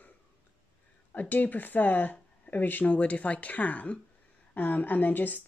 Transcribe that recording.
I do prefer original wood if I can, and then just